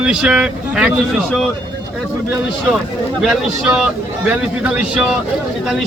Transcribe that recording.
4100, 4100, 4200, 4200, 42, 4300, 43।